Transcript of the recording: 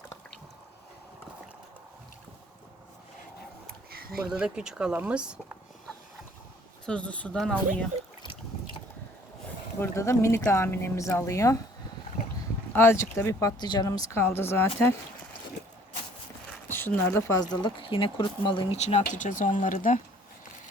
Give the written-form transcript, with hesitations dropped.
Burada da küçük halamız tuzlu sudan alıyor. Burada da minik aminemiz alıyor. Azıcık da bir patlıcanımız kaldı zaten. Şunlar da fazlalık. Yine kurutmalığın içine atacağız onları da.